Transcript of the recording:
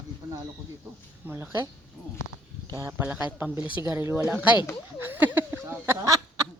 Panalo ko dito. Malaki. Oo. Kaya pala kahit pambili sigarilyo wala ka eh. Saka.